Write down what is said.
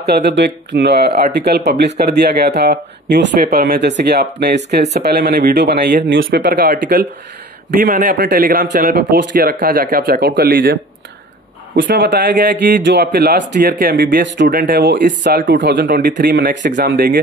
करते तो एक आर्टिकल पब्लिश कर दिया गया था न्यूज़पेपर में, जैसे कि आपने इससे पहले मैंने वीडियो बनाई है, न्यूज़पेपर का आर्टिकल भी मैंने अपने टेलीग्राम चैनल पर पोस्ट किया रखा है, जाके आप चेकआउट कर लीजिए। उसमें बताया गया है कि जो आपके लास्ट ईयर के एमबीबीएस स्टूडेंट है वो इस साल 2023 में नेक्स्ट एग्जाम देंगे।